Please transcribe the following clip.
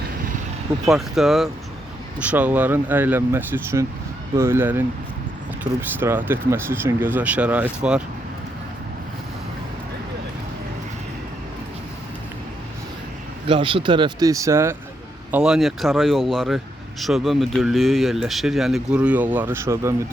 Bu parkda uşaqların əylənməsi üçün, böyüklərin oturub istirahət etməsi üçün gözəl şərait var. Qarşı tərəfdə isə Alanya Karayolları Şöbə Müdürlüyü yerləşir. Yəni Quru Yolları Şöbə Müdürlüyü.